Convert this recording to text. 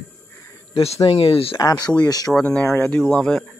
This thing is absolutely extraordinary. I do love it.